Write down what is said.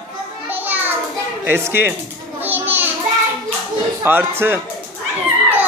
Beyaz. Eski. Yeni. Artı.